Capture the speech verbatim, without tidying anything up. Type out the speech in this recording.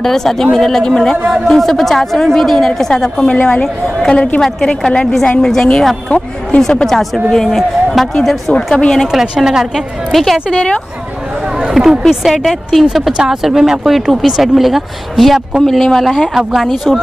साथ में मिरर लगी मिल रहा है तीन सौ पचास रुपये विद इनर के साथ आपको मिलने वाले। कलर की बात करें, कलर डिज़ाइन मिल जाएंगे आपको तीन सौ पचास रुपये की रेंज में। बाकी इधर सूट का भी ये कलेक्शन लगा रखे हैं। ये कैसे दे रहे हो? To piece set है, तीन सौ पचास रुपये में आपको ये to piece set मिलेगा। ये आपको मिलने वाला है अफगानी सूट।